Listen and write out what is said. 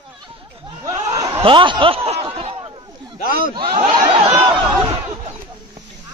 Down.